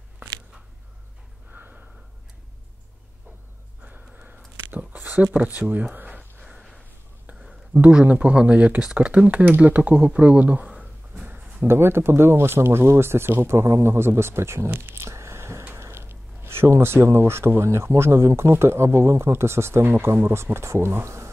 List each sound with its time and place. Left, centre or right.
1.5 s snort: right
3.8 s a sound: right
5.2 s speech: centre
5.5 s speech: right
6.4 s gasp: centre
7.2 s speech: centre
11.2 s a sound: right
11.6 s speech: right
13.7 s speech: right
15.0 s a sound: right
15.6 s speech: right